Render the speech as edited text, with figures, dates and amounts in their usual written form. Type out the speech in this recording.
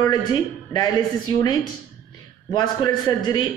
Dialysis unit, vascular surgery.